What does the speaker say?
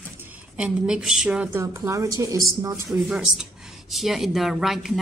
And make sure the polarity is not reversed. Here is the right